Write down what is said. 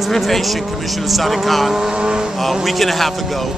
Transportation Commissioner Sadik Khan a week and a half ago.